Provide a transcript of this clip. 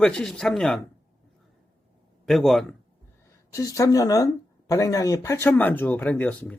1973년 100원. 73년은 발행량이 8천만 주 발행되었습니다.